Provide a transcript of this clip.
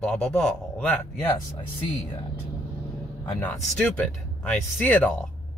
Blah, blah, blah, all that. Yes, I see that. I'm not stupid. I see it all.